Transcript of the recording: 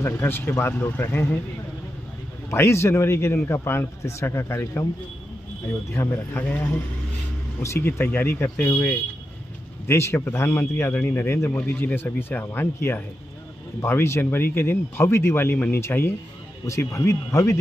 संघर्ष के बाद लौट रहे हैं। 22 जनवरी के दिन उनका प्राण प्रतिष्ठा का कार्यक्रम अयोध्या में रखा गया है। उसी की तैयारी करते हुए देश के प्रधानमंत्री आदरणीय नरेंद्र मोदी जी ने सभी से आह्वान किया है कि 22 जनवरी के दिन भव्य दिवाली मननी चाहिए। उसी भव्य भव्य।